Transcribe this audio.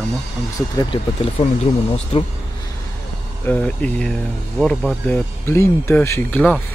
Am găsit repede pe telefon în drumul nostru. E vorba de plintă și glaf.